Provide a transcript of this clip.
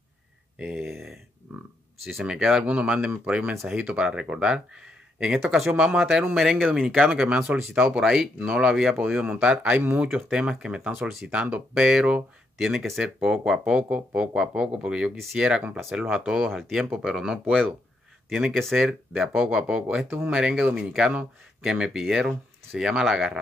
Si se me queda alguno, mándenme por ahí un mensajito para recordar. En esta ocasión vamos a traer un merengue dominicano que me han solicitado por ahí. No lo había podido montar. Hay muchos temas que me están solicitando, pero tiene que ser poco a poco, poco a poco, porque yo quisiera complacerlos a todos al tiempo, pero no puedo. Tiene que ser de a poco a poco. Esto es un merengue dominicano que me pidieron. Se llama La Agarradera.